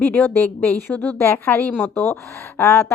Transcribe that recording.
Video দেখবেই, শুধু দেখারই মতো।